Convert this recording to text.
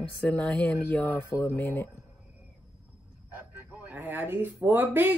I'm sitting out here in the yard for a minute. I have these four big